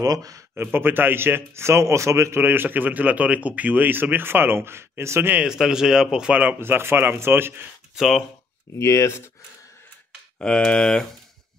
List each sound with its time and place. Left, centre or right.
0.0 s speech: right
0.6 s a man's voice: right
2.4 s speech: right
5.4 s speech: centre
6.6 s speech: right
7.9 s speech: centre
8.7 s speech: left
10.4 s speech: centre